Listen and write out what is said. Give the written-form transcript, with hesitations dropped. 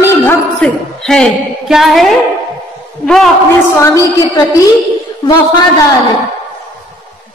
भक्त है। क्या है? वो अपने स्वामी के प्रति वफादार है।